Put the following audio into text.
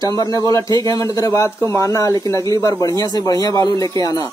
Customer ने बोला ठीक है, मैंने तेरे बात को माना, लेकिन अगली बार बढ़िया से बढ़िया बालू लेके आना।